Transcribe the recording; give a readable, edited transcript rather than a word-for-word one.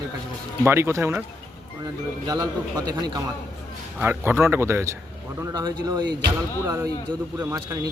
কাছাকাছি। বাড়ি কোথায় ওনার? ওনার জালালপুর ফতেখানি কামাত। আর ঘটনাটা কোথায় হয়েছে? ঘটনাটা হয়েছিল ওই জালালপুর আর ওই যদুপুরের মাঝখানে।